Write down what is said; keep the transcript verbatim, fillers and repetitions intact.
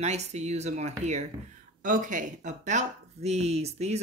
Nice to use them on here. Okay, about these. These